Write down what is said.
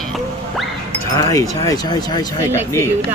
ใช่ใช่ใช่ใช่ใช่ เส้นเล็ก กับนี่ ซีอิ๊วด